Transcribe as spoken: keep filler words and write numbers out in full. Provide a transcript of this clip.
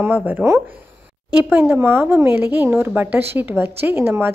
வரும். இப்போ இந்த மாவு மேலேயே இன்னொரு பட்டர் ஷீட் வச்சு இந்த மாதிரி.